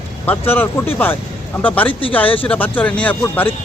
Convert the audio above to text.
বাচ্চারা কোটি পায়, আমরা বাড়ির থেকে আয়ে সেটা বাচ্চারা নিয়ে বাড়ির।